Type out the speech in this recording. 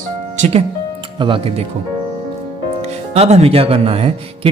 ठीक है, अब आगे देखो, अब हमें क्या करना है कि